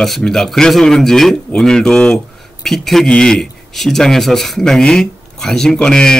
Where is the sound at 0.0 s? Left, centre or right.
Centre.